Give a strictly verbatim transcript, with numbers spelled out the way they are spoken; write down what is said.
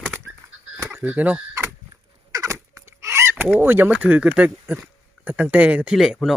ถือกันเนาะ โอ้ยอย่ามาถือกันแต่ กันตั้งแต่ที่แรกพุ่นเนาะ.